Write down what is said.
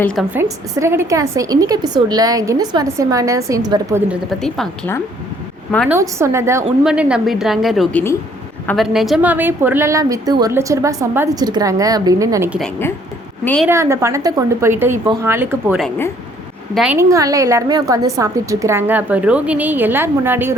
Welcome friends, Siragadikka Aasai இன்னைக்கு எபிசோடில் என்ன சுவாரஸ்யமான சீன்ஸ் வரப்போகுதுன்றதை பற்றி பார்க்கலாம். மனோஜ் சொன்னதை உண்மைன்னு நம்பிடுறாங்க ரோகிணி. அவர் நிஜமாவே பொருளெல்லாம் விற்று 1 லட்ச ரூபாய் சம்பாதிச்சிருக்கிறாங்க அப்படின்னு நினைக்கிறாங்க. நேராக அந்த பணத்தை கொண்டு போயிட்டு இப்போ ஹாலுக்கு போகிறாங்க. டைனிங் ஹாலில் எல்லாருமே உட்காந்து சாப்பிட்டுட்டு இருக்கிறாங்க. அப்போ ரோகிணி எல்லார் முன்னாடியும்